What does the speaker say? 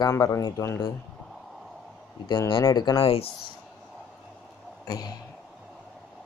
പറഞ്ഞിട്ടുണ്ട്. ഇതെങ്ങനെ എടുക്കണം ഗൈസ്?